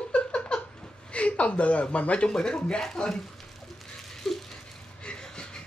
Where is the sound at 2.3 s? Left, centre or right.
Centre.